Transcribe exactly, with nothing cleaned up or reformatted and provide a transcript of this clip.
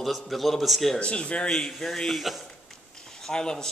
A little bit scared. This is very, very high level.